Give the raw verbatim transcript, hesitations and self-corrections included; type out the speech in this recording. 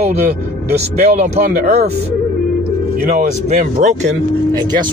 The, the spell upon the earth, you know, it's been broken. And guess